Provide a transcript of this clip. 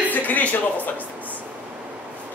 Secretion of a substance.